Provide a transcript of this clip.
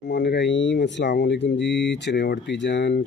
रहीम। अस्सलाम वालेकुम जी। चिन्योट पिजन।